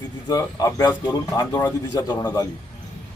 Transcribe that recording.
स्थितीचा अभ्यास करून आंदोलनाची दिशा ठरवण्यात आली.